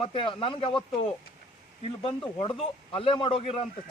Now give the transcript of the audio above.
ಮತ್ತೆ ನನ್ಗೆ ಅವತ್ತು ಇಲ್ಲಿ ಬಂದು ಹೊಡೆದು ಹಲ್ಲೆ ಮಾಡೋಗಿರೋಂಥ.